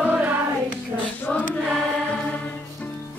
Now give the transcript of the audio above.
Ist verschwunden.